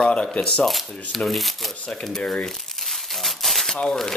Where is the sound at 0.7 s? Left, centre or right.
Centre.